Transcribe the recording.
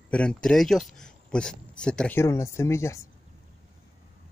Pero entre ellos, pues se trajeron las semillas.